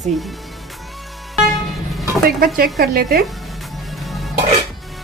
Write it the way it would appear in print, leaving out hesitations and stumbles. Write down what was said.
तो एक बार चेक कर लेते हैं।